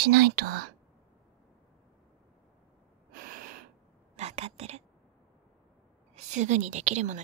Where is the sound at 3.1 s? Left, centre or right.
Right.